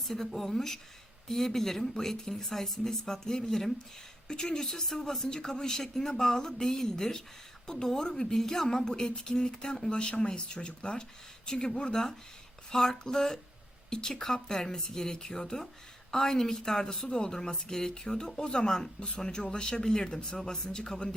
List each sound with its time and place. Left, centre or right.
0.1 s speech: centre
4.3 s speech: left
9.9 s speech: left